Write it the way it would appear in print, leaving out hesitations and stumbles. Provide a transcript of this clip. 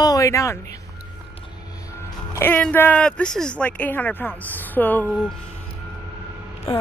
All the way down. And this is like 800 pounds, so.